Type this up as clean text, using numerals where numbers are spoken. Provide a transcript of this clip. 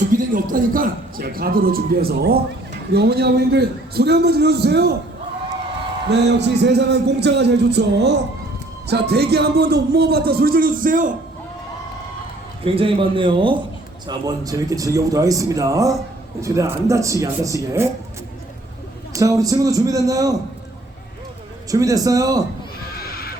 준비된 게 없다니까 제가 카드로 준비해서 우리 어머니 아버님들 소리 한번 질러주세요. 네, 역시 세상은 공짜가 제일 좋죠. 자, 대게 한 번도 못 먹어봤다 소리 질러주세요. 굉장히 많네요. 자, 한번 재밌게 즐겨보도록 하겠습니다. 최대한 안 다치게, 안 다치게. 자, 우리 친구들 준비됐나요? 준비됐어요?